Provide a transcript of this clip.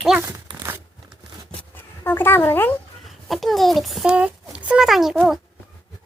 그 다음으로는 wrapping 믹스 20장이고.